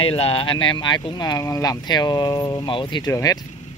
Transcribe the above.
Hay là anh em ai cũng làm theo mẫu thị trường hết.